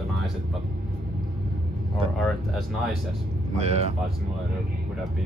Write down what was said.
Nice, but or aren't as nice as Microsoft Flight Simulator would have been.